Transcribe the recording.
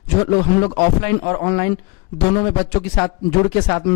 जो हम लोग ऑफलाइन और ऑनलाइन दोनों में बच्चों के साथ जुड़ के साथ में।